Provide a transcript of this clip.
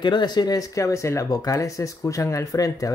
Quiero decir es que a veces las vocales se escuchan al frente, a